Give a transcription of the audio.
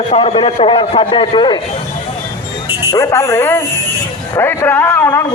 ಸಾವಿರ ಬೆಲೆ ತಗೊಳಕ್ ಸಾಧ್ಯ ಐತಿ ಇವತ್ತಲ್ರಿ? ರೈತರ ಅವನವ್ನ.